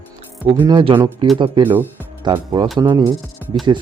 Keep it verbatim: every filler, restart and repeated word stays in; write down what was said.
অভিনয় জনপ্রিয়তা পেলেও তার পড়াশোনা নিয়ে বিশেষ।